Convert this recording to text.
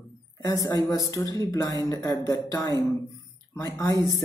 As I was totally blind at that time, my eyes